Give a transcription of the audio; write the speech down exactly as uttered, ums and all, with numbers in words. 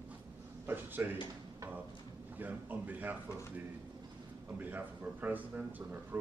I should say, uh, again, on behalf of the, on behalf of our president and our